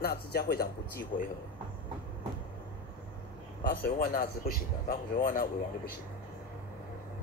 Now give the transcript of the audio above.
纳兹加会长不计回合，把水问换纳兹不行了，把水问换那尾王就不行。